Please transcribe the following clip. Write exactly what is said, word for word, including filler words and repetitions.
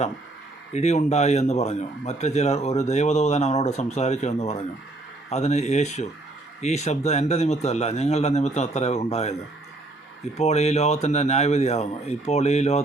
ഇടിയുണ്ടായി എന്ന് പറഞ്ഞു. മറ്റു ചിലർ, ഒരു ദൈവദൂതൻ അവനോട് സംസാരിച്ചു എന്ന് പറഞ്ഞു. അതിന് യേശു, ഈ ശബ്ദം എന്റെ നിമിത്തമല്ല, നിങ്ങളുടെ നിമിത്തം അത്രേ ഉണ്ടായത്. ഇപ്പോൾ ഈ ലോകത്തിന്റെ ന്യായവിധിയാകുന്നു. ഇപ്പോൾ ഈ ലോക.